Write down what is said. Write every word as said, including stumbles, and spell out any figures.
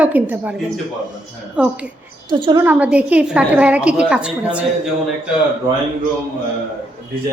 কিনতে পারবেন। কিনতে পারবেন, হ্যাঁ। ওকে, তো চলুন আমরা দেখি এই ফ্ল্যাটে ভাইরা কি কি আমরা কাজ করেছে। এখানে যেমন একটা drawing room design.